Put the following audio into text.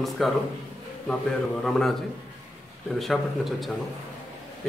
నమస్కారం, నా పేరు రమణాజీ. నేను విశాఖపట్నం నుంచి వచ్చాను.